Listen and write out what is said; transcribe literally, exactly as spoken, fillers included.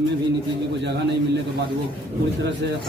में भी नीतीश जी को जगह नहीं मिलने के बाद वो पूरी तरह से।